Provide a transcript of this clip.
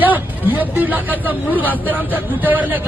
1-1.5 लाखाचा मूर घास तर आमच्या कुठेवरल्या.